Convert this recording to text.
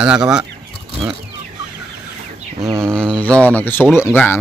Ra các bác. Đấy. Do là cái số lượng gà.